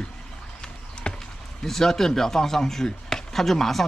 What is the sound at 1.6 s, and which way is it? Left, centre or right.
Speech, centre.